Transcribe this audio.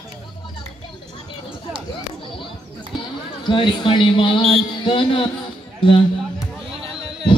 ಕರಿಮಣಿ ಮಾಲಕನ.